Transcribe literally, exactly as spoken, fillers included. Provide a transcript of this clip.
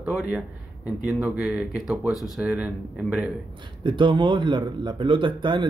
Entiendo que, que esto puede suceder en, en breve. De todos modos, la, la pelota está en el